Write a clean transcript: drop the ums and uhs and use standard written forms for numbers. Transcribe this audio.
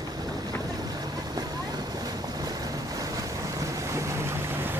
(no speech)